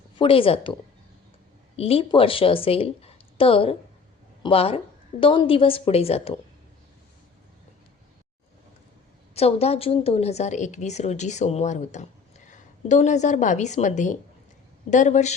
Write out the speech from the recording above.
पुढे जातो. लीप वर्ष असेल तर वार 2 दिवस पुढे जातो. 14 जून 2021 रोजी सोमवार होता. 2022मध्ये दरवर्षी.